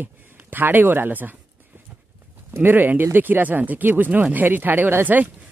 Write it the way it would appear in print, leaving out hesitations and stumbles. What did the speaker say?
ठाडै ओह्रालो छ। मेरो ह्यान्डल देखिरहेछ भने चाहिँ के बुझ्नु भन्दाखेरि ठाडै ओह्रालो छ है।